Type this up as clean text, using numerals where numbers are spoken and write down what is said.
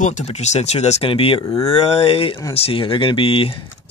Coolant temperature sensor, that's going to be right, let's see here, they're going to be